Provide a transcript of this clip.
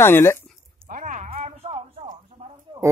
Ini, Lek. Mana?